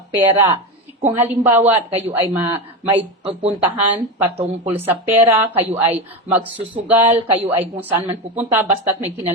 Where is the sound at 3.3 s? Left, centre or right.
Right.